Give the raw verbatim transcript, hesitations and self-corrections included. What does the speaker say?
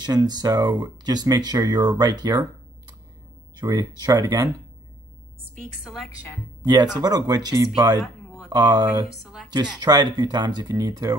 So just make sure you're right here. Should we try it again? Speak selection. Yeah, it's a little glitchy, but uh, just try it a few times if you need to.